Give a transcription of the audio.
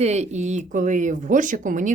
І коли в горщику мені.